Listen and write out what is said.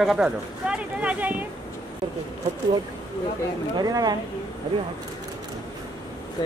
जगह पे आ जाओ। सर इधर आ जाइए। करीना मैम, अरे।